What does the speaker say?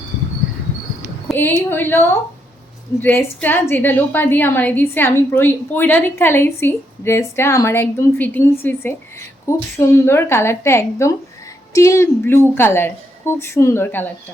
এই হইল ড্রেসটা যেটা লোপা দিয়ে আমার দিছে, আমি পইরা দেখা লাইছি। ড্রেসটা আমার একদম ফিটিংস হইছে, খুব সুন্দর কালারটা, একদম teal blue colour, খুব সুন্দর কালারটা।